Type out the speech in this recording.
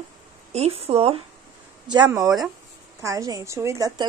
e flor de amora, tá, gente? O hidratante.